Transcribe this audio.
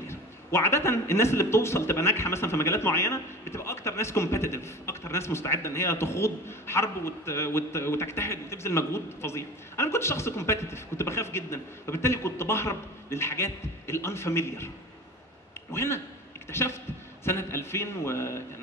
وعاده الناس اللي بتوصل تبقى ناجحة مثلا في مجالات معينة بتبقى أكتر ناس competitive، أكتر ناس مستعدة ان هي تخوض حرب وتجتهد وتبذل مجهود فظيع. أنا ما كنتش شخص competitive، كنت بخاف جدا، فبالتالي كنت بهرب للحاجات ال unfamiliar. وهنا اكتشفت سنة 2000 يعني.